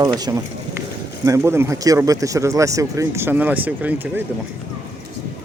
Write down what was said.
Що ми не будемо гаки робити через Лесі Українки, ще на Лесі Українки вийдемо.